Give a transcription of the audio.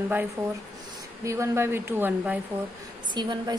By 4, V1 by V2 1 by 4, C1 by